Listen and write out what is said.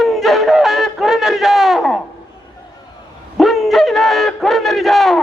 문재인을 끌어내리자! 문재인을 끌어내리자!